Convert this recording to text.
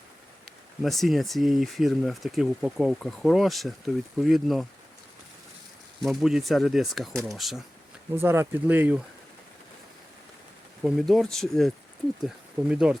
Насіння цієї фірми в таких упаковках хороше, то відповідно, мабуть, і ця редиска хороша. Ну, зараз підлию помідорчик.